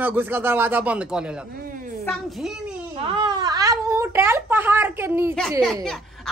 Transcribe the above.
घुस के दरवाजा बंद कऽ लेलक। समझीनी। हां, आब ऊँट आयल पहाड़ के नीचे।